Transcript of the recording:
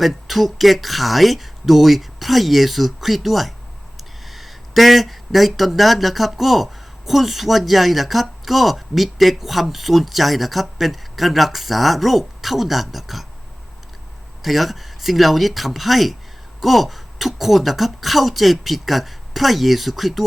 เป็นถูกแก้ไขโดยพระเยซูคริสต์ด้วย แต่ในตอนนั้นนะครับก็คนส่วนใหญ่นะครับก็มีแต่ความสนใจนะครับเป็นการรักษาโรคเท่านั้นนะครับ แต่สิ่งเหล่านี้ทำให้ก็ทุกคนนะครับเข้าใจผิดกันพระเยซูคริสต์ด้วย